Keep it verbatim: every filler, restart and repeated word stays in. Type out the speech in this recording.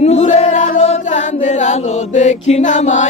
নূরের আলো চাঁদের আলো দেখি না।